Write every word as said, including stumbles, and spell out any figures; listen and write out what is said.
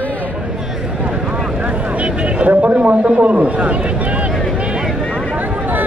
Referee ମହାଶୟଙ୍କୁ ଅନୁରୋଧ।